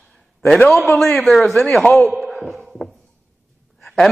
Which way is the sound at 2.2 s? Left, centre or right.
Centre.